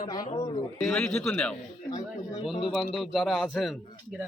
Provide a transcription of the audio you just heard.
ঠিক করে দাও। বন্ধু বান্ধব যারা আছেন।